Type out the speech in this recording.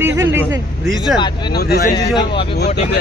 Reason. Reason.